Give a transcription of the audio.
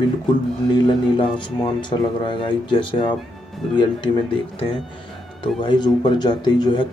बिल्कुल नीला नीला आसमान सा लग रहा है गाइस, जैसे आप रियलिटी में देखते हैं। तो गाइस ऊपर जाते ही जो है।